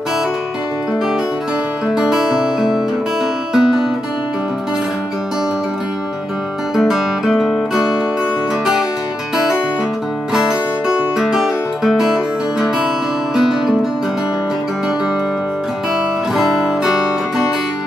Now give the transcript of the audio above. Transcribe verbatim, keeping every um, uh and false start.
(no speech)